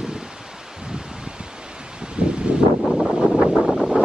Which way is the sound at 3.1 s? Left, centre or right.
Centre.